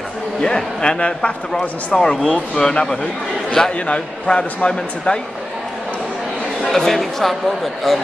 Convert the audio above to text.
Yeah, and BAFTA Rising Star Award for Anotherhood. Is that, you know, proudest moment to date? A very proud moment.